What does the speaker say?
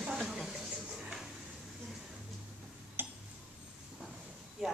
Yeah.